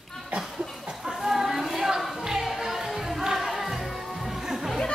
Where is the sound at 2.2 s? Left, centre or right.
Centre.